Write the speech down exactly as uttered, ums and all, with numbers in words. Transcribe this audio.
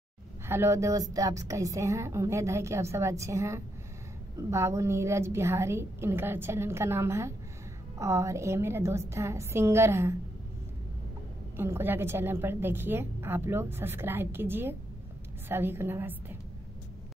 Hello दोस्त, आप कैसे हैं? उम्मीद है कि आप सब अच्छे हैं। बाबू नीरज बिहारी इनका चैनल का नाम है और ये मेरे दोस्त हैं, सिंगर हैं। इनको जाके चैनल पर देखिए, आप लोग सब्सक्राइब कीजिए। सभी को नमस्ते।